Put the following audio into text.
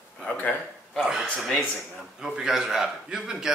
Okay. Wow, it looks amazing, man. I hope you guys are happy. You've been